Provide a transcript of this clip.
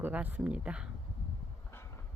것 같습니다.